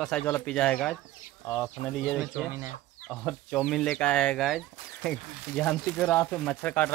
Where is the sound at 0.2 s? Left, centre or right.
Centre.